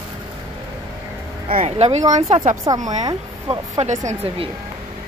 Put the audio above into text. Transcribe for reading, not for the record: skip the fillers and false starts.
All right, let me go and set up somewhere for this interview.